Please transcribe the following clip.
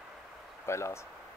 Bei Lars.